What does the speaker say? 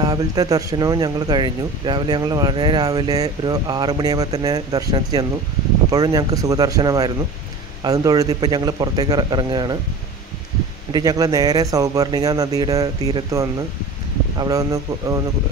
രാവിലത്തെ ദർശനവും ഞങ്ങൾ കഴിഞ്ഞു. രാവിലെ ഞങ്ങൾ വളരെ രാവിലെ ഒരു 6 മണിയാകുമ്പോൾ തന്നെ ദർശനത്തിന് ചെന്നു. അപ്പോഴും ഞങ്ങൾക്ക് സുഖദർശനമായിരുന്നു. അതും തൊഴുതിപ്പോൾ ഞങ്ങൾ പുറത്തേക്ക് ഇറങ്ങുകയാണ്. എന്നിട്ട് ഞങ്ങൾ നേരെ സൗപർണിക നദിയുടെ തീരത്ത് വന്ന് അവിടെ വന്ന് ഒന്ന്.